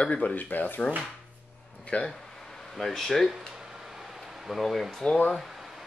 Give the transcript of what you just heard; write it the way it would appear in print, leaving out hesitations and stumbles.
Everybody's bathroom. Okay, nice shape, linoleum floor.